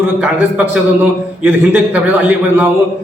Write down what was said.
ಕಾಂಗ್ರೆಸ್ ಪಕ್ಷದನ್ನು ಇದು ಹಿಂದಕ್ಕೆ ತಡೆದು ಅಲ್ಲಿ ನಾವು.